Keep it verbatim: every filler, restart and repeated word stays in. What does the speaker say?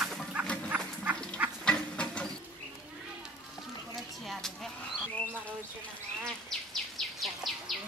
বৌমা রয়েছে না।